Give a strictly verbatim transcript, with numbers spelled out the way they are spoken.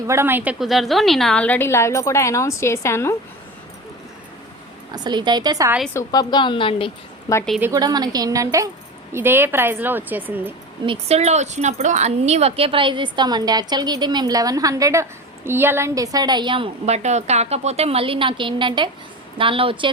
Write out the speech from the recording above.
ఇవ్వడం అయితే కుదరదు. నేను ఆల్రెడీ లైవ్లో కూడా అనౌన్స్ చేశాను. అసలు ఇదైతే శారీ సూపర్గా ఉందండి. బట్ ఇది కూడా మనకి ఏంటంటే ఇదే ప్రైస్లో వచ్చేసింది. మిక్స్డ్లో వచ్చినప్పుడు అన్నీ ఒకే ప్రైస్ ఇస్తామండి. యాక్చువల్గా ఇది మేము లెవెన్ హండ్రెడ్ ఇవ్వాలని డిసైడ్ అయ్యాము. బట్ కాకపోతే మళ్ళీ నాకు ఏంటంటే దానిలో వచ్చే.